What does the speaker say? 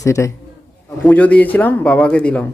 সেটাই। পুজো দিয়েছিলাম, বাবাকে দিলাম।